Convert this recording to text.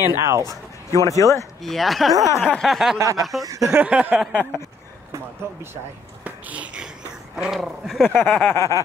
And out. You want to feel it? Yeah. With my mouth. Come on, don't be shy.